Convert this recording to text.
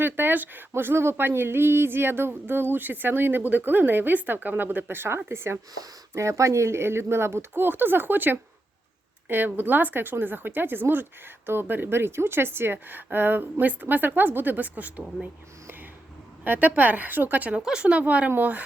Теж, можливо, пані Лідія долучиться. Ну і не буде коли, в неї виставка, вона буде пишатися. Пані Людмила Будко. Хто захоче, будь ласка, якщо вони захотять і зможуть, то беріть участь. Майстер-клас буде безкоштовний. Тепер, що качану кашу наваримо.